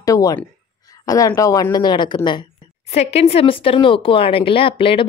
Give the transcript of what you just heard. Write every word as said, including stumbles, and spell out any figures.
One, അതാണ് കേട്ടോ one എന്ന് കിടക്കുന്നത്. സെക്കൻഡ് സെമിസ്റ്റർ നോക്കുവാണെങ്കിൽ അപ്ലൈഡ്.